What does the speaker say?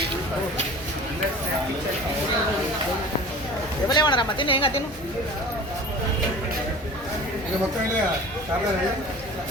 ఎవరేమన్నారమ్మా? తిను, ఏం కాదు, తిను. ఇక మొత్తం ఏంటి? చేపలేనా?